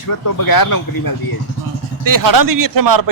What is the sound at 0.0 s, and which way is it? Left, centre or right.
Speech, left.